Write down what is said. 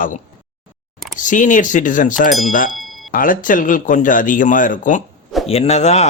ஆகும். சீனியர் சிட்டிசன்ஸாக இருந்தால் அலைச்சல்கள் கொஞ்சம் அதிகமாக இருக்கும். என்னதான்.